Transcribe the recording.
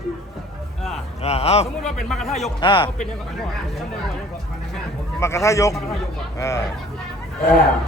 เอา สมมติว่าเป็นมรรคทายก เป็นยังไงพ่อจำได้บ่ยังก็ มรรคทายก มรรคทายก เออ เออ